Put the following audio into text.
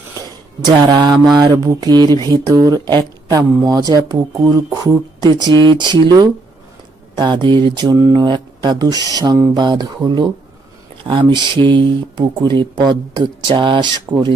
যারা আমার বুকের ভেতর একটা মজা পুকুর খুঁড়তে চেয়েছিল, তাদের জন্য একটা দুঃসংবাদ হলো, আমি সেই পুকুরে পদ্ম চাষ করে।